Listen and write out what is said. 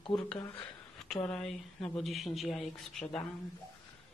Kurkach wczoraj, no bo 10 jajek sprzedałam.